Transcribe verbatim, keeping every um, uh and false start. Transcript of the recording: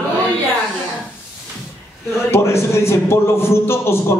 Por eso que dice, por los frutos os